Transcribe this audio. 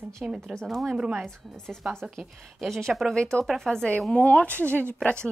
Centímetros, eu não lembro mais esse espaço aqui. E a gente aproveitou para fazer um monte de prateleira.